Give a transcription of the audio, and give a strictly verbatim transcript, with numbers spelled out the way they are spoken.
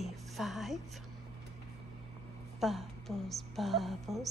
Five. Bubbles, bubbles.